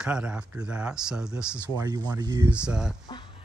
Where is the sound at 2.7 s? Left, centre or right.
Centre.